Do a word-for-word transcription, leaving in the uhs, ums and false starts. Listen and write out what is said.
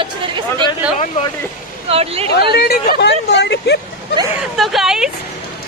अच्छे तरीके से देख लो। Already Already gone body. तो गाइस।